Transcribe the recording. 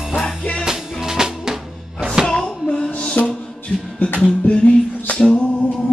Black and gold. I sold my soul to the company store.